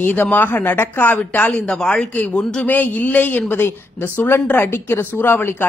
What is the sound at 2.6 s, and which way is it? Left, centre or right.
A woman's voice, left.